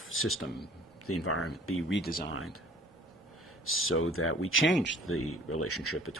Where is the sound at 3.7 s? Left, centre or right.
Left.